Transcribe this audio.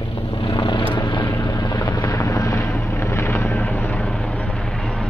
(no speech)